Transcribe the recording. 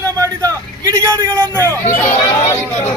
ಮಾಡಿದ ಕಿಡಿಗೇಡಿಗಳನ್ನು.